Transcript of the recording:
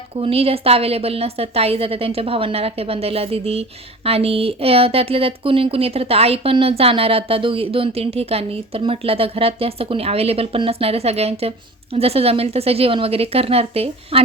कुणी जास्त अवेलेबल नसतात. ताई जाते त्यांच्या भावांना राखी बांधायला, दिदी आणि त्यातल्या त्यात कुणी कुणी तर आई पण जाणार आता दोघी दोन तीन ठिकाणी. तर म्हटलं आता घरात जास्त कुणी अवेलेबल पण नसणार आहे, सगळ्यांचं जसं जमेल तसं जेवण वगैरे करणार ते. आणि.